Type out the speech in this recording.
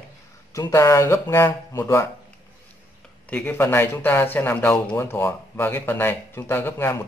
Chúng ta gấp ngang một đoạn. Thì cái phần này chúng ta sẽ làm đầu của con thỏ và cái phần này chúng ta gấp ngang một.